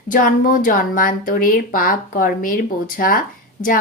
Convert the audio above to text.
জন্ম জন্মান্তরের পাপ কর্মের বোঝা যা।